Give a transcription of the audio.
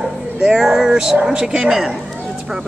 There's when she came in. It's probably.